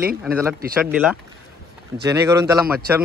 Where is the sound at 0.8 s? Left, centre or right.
Centre.